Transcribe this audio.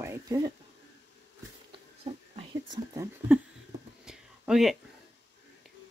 Wipe it. So I hit something. Okay.